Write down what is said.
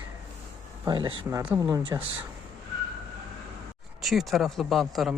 Paylaşımlarda bulunacağız. Çift taraflı bantlarımız.